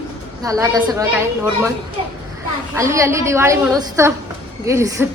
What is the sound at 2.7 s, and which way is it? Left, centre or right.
A woman's voice, centre.